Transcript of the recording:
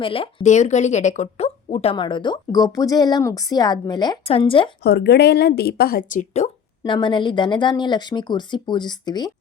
ಮೇಲೆ ದೇವ್ರುಗಳಿಗೆ ಎಡೆ ಕೊಟ್ಟು ಊಟ ಮಾಡೋದು. ಗೋಪೂಜೆ ಎಲ್ಲ ಮುಗಿಸಿ ಆದ್ಮೇಲೆ ಸಂಜೆ ಹೊರಗಡೆ ಎಲ್ಲ ದೀಪ ಹಚ್ಚಿಟ್ಟು ನಮ್ಮನೇಲಿ ಧನಧಾನ್ಯ ಲಕ್ಷ್ಮಿ ಕೂರಿಸಿ ಪೂಜಿಸ್ತೀವಿ.